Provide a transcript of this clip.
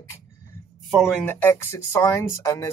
Following the exit signs, and there's